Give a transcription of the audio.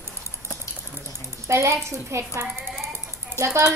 ไปแลกชุดเพชรปะ แล้วก็